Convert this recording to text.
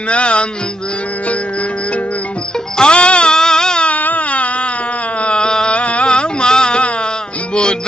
İnandım ama bu.